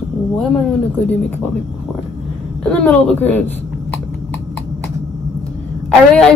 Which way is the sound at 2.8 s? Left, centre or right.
Centre.